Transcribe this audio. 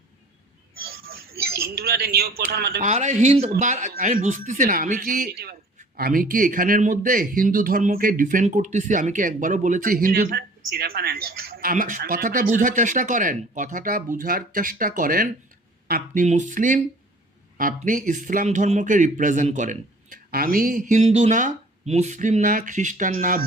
হিন্দুরা যে নিয়োগ প্রথার মাধ্যমে। আরে হিন্দু বা আমি বুঝতেছি না, আমি কি এখানের মধ্যে হিন্দু ধর্মকে ডিফেন্ড করতেছি? আমি কি একবারও বলেছি হিন্দু? রেফারেন্স। আমার কথাটা বোঝার চেষ্টা করেন, কথাটা বোঝার চেষ্টা করেন। আপনি মুসলিম, আপনি ইসলাম ধর্মকে রিপ্রেজেন্ট করেন। আমি হিন্দু না, মুসলিম না, খ্রিস্টান না।